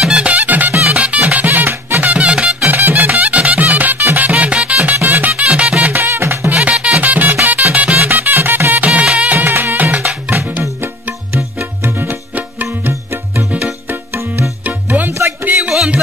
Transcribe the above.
Om Shakti Om.